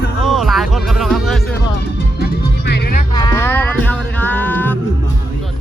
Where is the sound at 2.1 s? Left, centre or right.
Left.